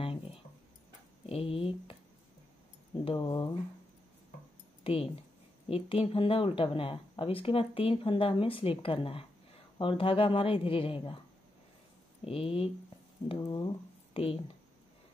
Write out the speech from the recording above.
बनाएंगे। 1 2 3, ये 3 फंदा उल्टा बनाया। अब इसके बाद 3 फंदा हमें स्लिप करना है और धागा हमारा इधर ही रहेगा। 1 2 3।